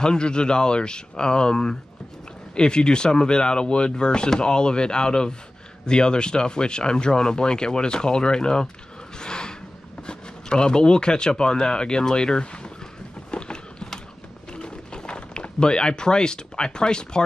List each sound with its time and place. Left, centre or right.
0.0 s speech: left
9.2 s a sound: left
10.0 s speech: left
13.3 s boat: left
14.5 s a sound: left
15.6 s speech: left